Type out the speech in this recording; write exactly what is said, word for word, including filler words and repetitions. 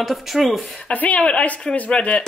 Of truth. I think our ice cream is ready.